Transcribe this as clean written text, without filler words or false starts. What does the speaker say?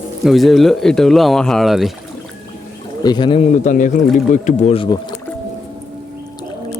ওই যে হলো, এটা হলো আমার হাড়ারি। এখানে মূলত আমি এখন উঠিব, একটু বসবো।